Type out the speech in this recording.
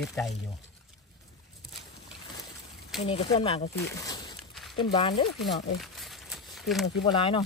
ติดใจอยู่ ทีนี้ก็ส่วนมากก็สิเป็นบานเด้อพี่น้องเอ้ย จุ่มก็สิบ่หลายเนาะ